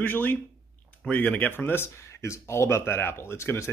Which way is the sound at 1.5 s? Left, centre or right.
Left.